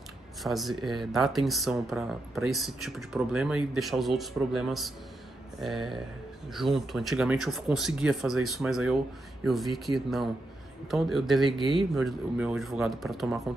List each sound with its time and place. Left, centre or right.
0.4 s speech: centre